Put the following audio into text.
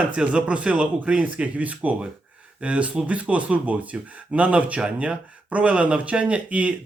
Франція запросила українських військових, військовослужбовців на навчання, провела навчання і.